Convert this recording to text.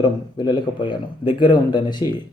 వెళ్ళలేకపోయాను. దగ్గర ఉందనేసి.